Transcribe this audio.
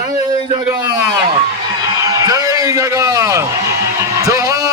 జై జగన్, జై జగన్, జోహార్.